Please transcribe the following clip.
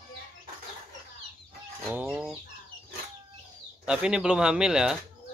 Oh. Tapi ini belum hamil ya.